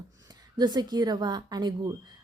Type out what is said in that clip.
जसं की रवा आणि गूळ.